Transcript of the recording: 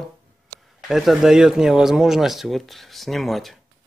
Это дает мне возможность вот снимать.